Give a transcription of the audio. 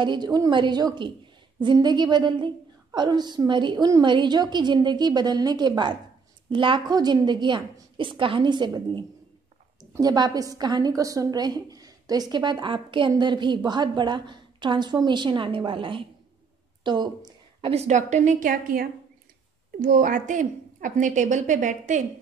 उन मरीजों की ज़िंदगी बदल दी और उन मरीजों की ज़िंदगी बदलने के बाद लाखों ज़िंदगियां इस कहानी से बदली। जब आप इस कहानी को सुन रहे हैं तो इसके बाद आपके अंदर भी बहुत बड़ा ट्रांसफॉर्मेशन आने वाला है। तो अब इस डॉक्टर ने क्या किया, वो आते अपने टेबल पे बैठते।